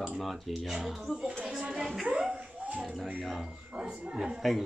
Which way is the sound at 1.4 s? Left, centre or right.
Centre.